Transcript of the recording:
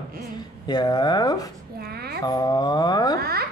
F R.